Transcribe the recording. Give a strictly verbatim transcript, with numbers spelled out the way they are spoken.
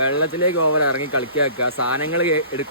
വെള്ളത്തിലേക്ക് ഓവർ ഇറങ്ങി കളിക്കാക്കുക, സാധനങ്ങൾ.